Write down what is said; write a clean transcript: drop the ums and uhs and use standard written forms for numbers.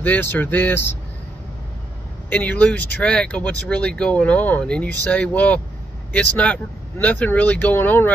This or this, and you lose track of what's really going on. And you say, well, it's not nothing really going on right.